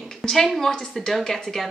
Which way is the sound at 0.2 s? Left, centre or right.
Centre.